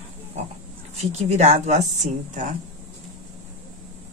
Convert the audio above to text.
Ó, fique virado assim, tá?